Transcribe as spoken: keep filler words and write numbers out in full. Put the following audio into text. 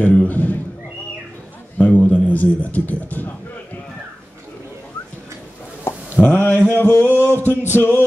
Sikerül megoldani az életüket. I have often told.